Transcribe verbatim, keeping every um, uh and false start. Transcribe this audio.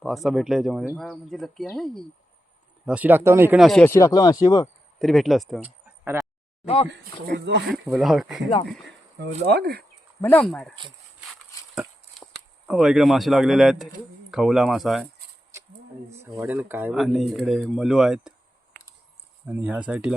पाच सहा भेटले याच्यामध्ये. म्हणजे लकी आहे ही. अशी टाकता ना इकडे, अशी अशी टाकलं, अशी बघ, तरी भेटलं असतं. ब्लॉग. ब्लॉग बनव मारतो. हो, इकडे मासे लागलेले आहेत. खवला मासा आहे. सवाड्यानं काय? आणि इकडे मलू आहेत आणि ह्या साईडला.